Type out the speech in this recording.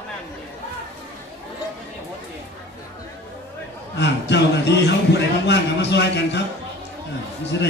เจ้าหน้าที่เขาผู้ใดว่างๆก็มาซอยกันครับ มันจะได้